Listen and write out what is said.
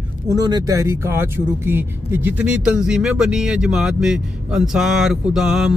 उन्होंने तहरीकात शुरू की। कि जितनी तंजीमें बनी हैं जमात में, अंसार, खुदाम,